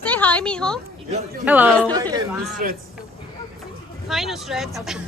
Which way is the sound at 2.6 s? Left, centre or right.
Right.